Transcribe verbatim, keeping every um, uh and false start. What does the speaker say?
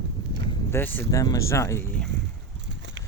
Десь іде межа її.